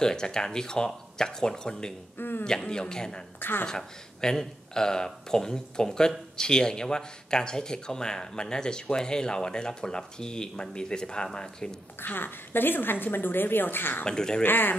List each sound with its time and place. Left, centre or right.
0.0 s speech: centre
2.1 s speech: left
2.4 s speech: centre
3.3 s speech: left
3.6 s speech: centre
12.0 s a woman's voice: left
14.0 s speech: centre
14.4 s a woman's voice: left